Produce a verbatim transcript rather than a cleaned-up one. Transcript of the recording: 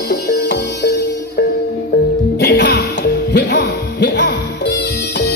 He a, he a, he a.